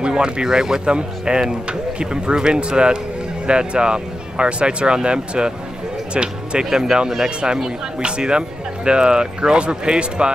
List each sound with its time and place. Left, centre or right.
0.0 s speech: right
0.8 s speech: right
7.2 s speech: right